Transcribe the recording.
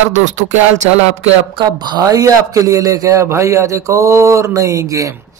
दोस्तों, क्या हाल चाल आपके? आपका भाई आपके लिए लेके आया भाई आज एक और नई गेम।